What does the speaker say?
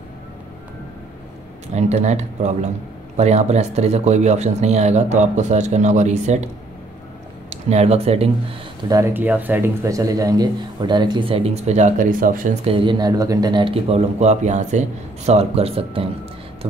Internet problem, पर यहाँ पर इस तरह से कोई भी ऑप्शन नहीं आएगा, तो आपको सर्च करना होगा reset network setting. तो डायरेक्टली आप सेटिंग्स पे चले जाएंगे और डायरेक्टली सेटिंग्स पे जाकर इस ऑप्शंस के ज़रिए नेटवर्क इंटरनेट की प्रॉब्लम को आप यहाँ से सॉल्व कर सकते हैं। तो।